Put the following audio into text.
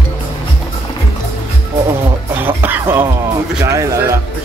Oh, geil, Alter.